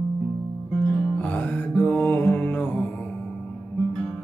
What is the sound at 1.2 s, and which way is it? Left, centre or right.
Music, left.